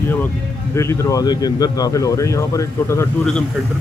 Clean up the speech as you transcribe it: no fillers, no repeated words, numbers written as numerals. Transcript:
ये हम दिल्ली दरवाजे के अंदर दाखिल हो रहे हैं। यहाँ पर एक छोटा सा टूरिज्म सेंटर।